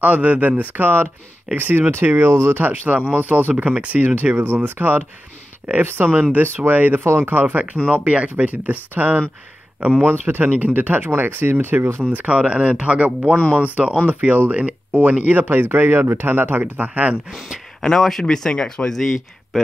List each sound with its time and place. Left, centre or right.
0.0 s speech: right
2.3 s speech: right
2.6 s speech: right
12.1 s speech: right
17.3 s speech: centre
17.8 s speech: centre